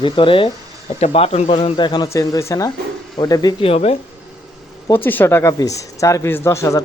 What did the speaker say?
ভিতরে একটা বাটন পর্যন্ত এখনও চেঞ্জ হয়েছে না। ওইটা বিক্রি হবে 2500 টাকা পিস, 4 পিস 10,000।